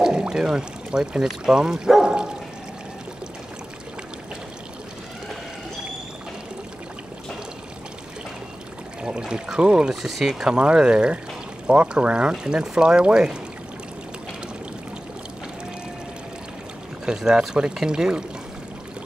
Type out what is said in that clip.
What's it doing? Wiping its bum. What would be cool is to see it come out of there, walk around, and then fly away. Because that's what it can do.